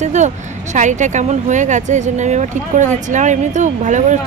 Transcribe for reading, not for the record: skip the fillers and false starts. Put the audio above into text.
তো শাড়িটা কেমন হয়ে গেছে, এই জন্য আমি আবার ঠিক করে দিচ্ছিলাম। আর এমনিতেও ভালো করে।